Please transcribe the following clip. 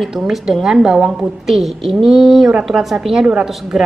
Ditumis dengan bawang putih. Ini urat-urat sapinya 200 gram.